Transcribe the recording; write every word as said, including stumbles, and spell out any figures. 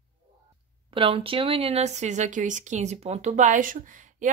Prontinho, meninas, fiz aqui os quinze pontos baixos. E